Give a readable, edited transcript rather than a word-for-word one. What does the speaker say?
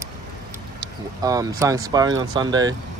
Starting sparring on Sunday.